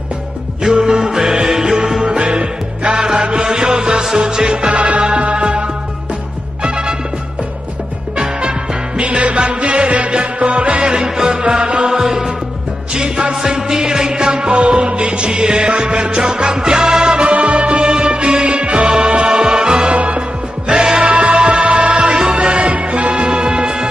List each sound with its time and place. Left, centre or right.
0.7 s music: right
2.0 s music: right
3.4 s music: centre
8.2 s music: right
9.0 s music: right
11.0 s music: right
17.3 s music: right
17.8 s music: right
19.9 s music: right
20.2 s music: right
21.0 s music: right